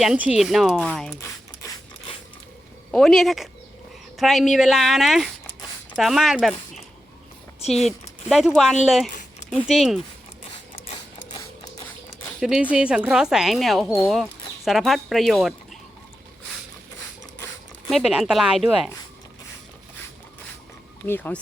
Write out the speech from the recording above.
ยันฉีดหน่อย โอ้เนี่ยถ้า ใครมีเวลานะ สามารถแบบ ฉีดได้ทุกวันเลย จริงๆ จุลินทรีย์สังเคราะห์แสงเนี่ย โอ้โห สารพัดประโยชน์ ไม่เป็นอันตรายด้วย มีของ